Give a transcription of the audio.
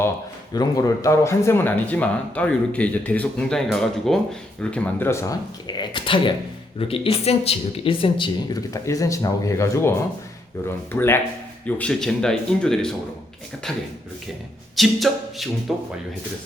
이런 거를 따로 한샘은 아니지만 따로 이렇게 이제 대리석 공장에 가가지고 이렇게 만들어서 깨끗하게 이렇게 1cm, 이렇게 1cm, 이렇게 딱 1cm 나오게 해가지고 이런 블랙 욕실 젠다이 인조 대리석으로 깨끗하게 이렇게 직접 시공도 완료해드렸습니다.